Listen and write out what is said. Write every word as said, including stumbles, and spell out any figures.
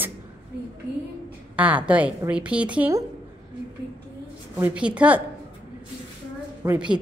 Repeat. 啊，对，repeating, Repeating. Repeated, Repeated.